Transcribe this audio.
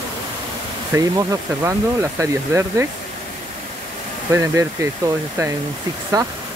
Seguimos observando las áreas verdes. Pueden ver que todo está en un zigzag.